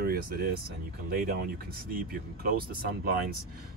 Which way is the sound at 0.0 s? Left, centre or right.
Right.